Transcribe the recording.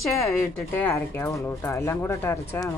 ഇട്ടിട്ടേ അരയ്ക്കാവുള്ളൂ കേട്ടോ. എല്ലാം കൂടെ ഇട്ട് അരച്ചാൽ.